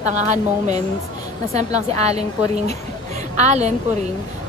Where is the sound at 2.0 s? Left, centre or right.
Right.